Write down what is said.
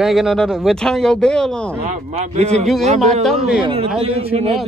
You ain't get another. Return your bell on. My bell, you in my thumbnail. How did you